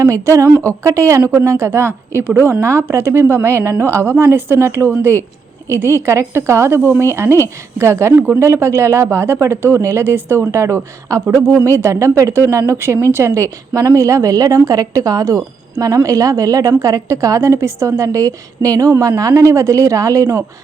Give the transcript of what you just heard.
ఇద్దరం ఒక్కటే అనుకున్నాం కదా, ఇప్పుడు నా ప్రతిబింబమే నన్ను అవమానిస్తున్నట్లు ఉంది. ఇది కరెక్ట్ కాదు భూమి అని గగన్ గుండెలు పగిలేలా బాధపడుతూ నిలదీస్తూ ఉంటాడు. అప్పుడు భూమి దండం పెడుతూ నన్ను క్షమించండి, మనం ఇలా వెళ్ళడం కరెక్ట్ కాదు, మనం ఇలా వెళ్ళడం కరెక్ట్ కాదనిపిస్తోందండి. నేను మా నాన్నని వదిలి రాలేను.